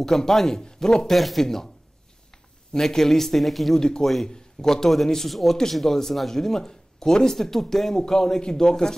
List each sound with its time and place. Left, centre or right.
0.0 s speech: centre
1.1 s speech: centre
2.7 s speech: centre
3.8 s speech: centre